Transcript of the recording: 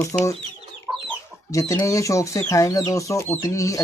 दोस्तों जितने ये शौक से खाएंगे दोस्तों उतनी ही।